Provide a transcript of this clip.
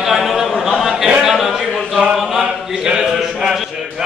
Այն օրը, որ համայնքը այնքան աճի, որ կարողանանք եկեղեցու շուրջը։